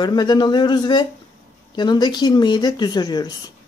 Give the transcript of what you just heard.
Örmeden alıyoruz ve yanındaki ilmeği de düz örüyoruz.